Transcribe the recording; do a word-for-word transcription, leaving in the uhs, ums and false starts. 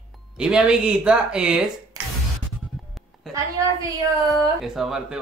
Y mi amiguita es... 안녕하세요. Esa parte.